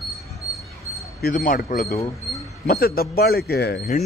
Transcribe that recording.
ಇದು ಮಾಡ್ಕೊಳ್ಳೋದು, ಮತ್ತೆ ದಬ್ಬಾಳಿಕೆ. ಹೆಣ್ಣು.